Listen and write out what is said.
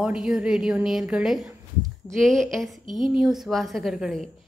Audio radio நேயர்களே, JSE news வாசகர்களே.